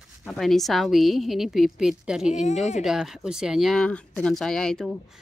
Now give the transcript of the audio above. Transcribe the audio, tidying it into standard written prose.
Apa ini sawi? Ini bibit dari Indo, sudah usianya dengan saya itu.